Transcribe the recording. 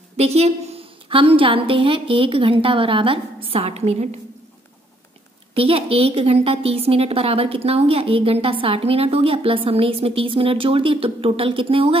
देखिए हम जानते हैं 1 घंटा बराबर 60 मिनट, ठीक है। 1 घंटा 30 मिनट बराबर कितना हो गया, 1 घंटा 60 मिनट हो गया, प्लस हमने इसमें 30 मिनट जोड़ दिए तो टोटल कितने हो गए?